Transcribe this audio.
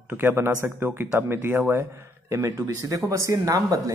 तो क्या बना सकते हो, किताब में दिया हुआ है Ma2BC। देखो बस ये नाम बदले।